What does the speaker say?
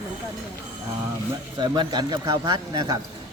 ใส่เหมือนกันกับข้าวผัดนะครับ